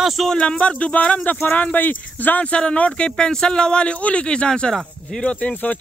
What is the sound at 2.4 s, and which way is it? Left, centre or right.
Speech, left.